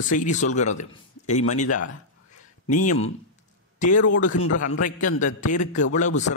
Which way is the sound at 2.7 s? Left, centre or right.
Left.